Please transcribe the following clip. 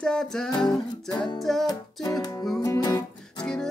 Da da da da do.